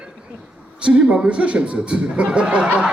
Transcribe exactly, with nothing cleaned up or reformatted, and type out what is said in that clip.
Czyli mamy już osiemset.